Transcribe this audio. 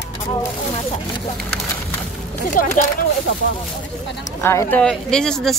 Masak. Ah, ito, this is the